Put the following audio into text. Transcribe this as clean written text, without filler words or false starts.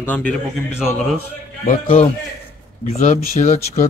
Bundan biri bugün biz alırız. Bakalım. Güzel bir şeyler çıkar.